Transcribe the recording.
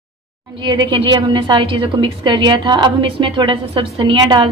हाँ जी, ये देखें जी, अब हमने सारी चीज़ों को मिक्स कर लिया था। अब हम इसमें थोड़ा सा सब्ज़ धनिया डाल